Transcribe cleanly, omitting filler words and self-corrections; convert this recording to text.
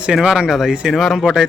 శనివారం కదా, ఈ శనివారం పూట.